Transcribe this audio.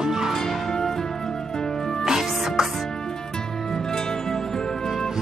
Hepsi kız.